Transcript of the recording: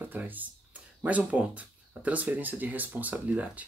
Trás. Mais um ponto, a transferência de responsabilidade.